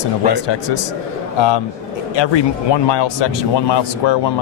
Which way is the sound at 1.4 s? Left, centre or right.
Left.